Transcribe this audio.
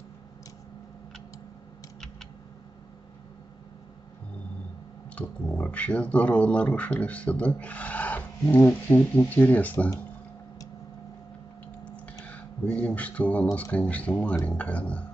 Тут мы вообще здорово нарушили все, да? Ну, интересно. Видим, что у нас, конечно, маленькая она.